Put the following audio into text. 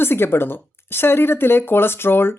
വിശ്വസിക്കപ്പെടുന്നു. ശരീരത്തിലെ കൊളസ്ട്രോൾ,